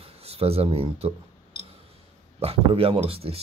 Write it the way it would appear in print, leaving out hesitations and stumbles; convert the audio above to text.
Sfasamento. Ma proviamo lo stesso.